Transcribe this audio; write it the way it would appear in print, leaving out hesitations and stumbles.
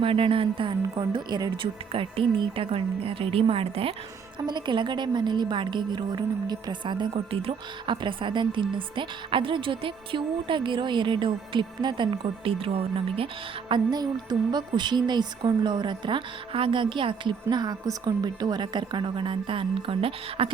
ಮಾಡೋಣ ಅಂತ ಅಂದ್ಕೊಂಡು ಎರಡು ಜುಟ್ಟು ಕಟ್ಟಿ ನೀಟಾಗಿ ರೆಡಿ ಮಾಡಿದೆ. ಆಮೇಲೆ ಕೆಳಗಡೆ ಮನೇಲಿ ಬಾಡಿಗೆಗಿರೋರು ನಮಗೆ ಪ್ರಸಾದ ಕೊಟ್ಟಿದ್ದರು. ಆ ಪ್ರಸಾದನ ತಿನ್ನಿಸ್ದೆ. ಅದ್ರ ಜೊತೆ ಕ್ಯೂಟಾಗಿರೋ ಎರಡು ಕ್ಲಿಪ್ನ ತಂದು ಕೊಟ್ಟಿದ್ದರು ಅವ್ರು ನಮಗೆ. ಅದನ್ನ ಇವಳು ತುಂಬ ಖುಷಿಯಿಂದ ಇಸ್ಕೊಂಡ್ಳು ಅವ್ರ ಹತ್ರ. ಹಾಗಾಗಿ ಆ ಕ್ಲಿಪ್ನ ಹಾಕಿಸ್ಕೊಂಡ್ಬಿಟ್ಟು ಹೊರಗೆ ಕರ್ಕೊಂಡು ಹೋಗೋಣ ಅಂತ ಅಂದ್ಕೊಂಡೆ. ಆ.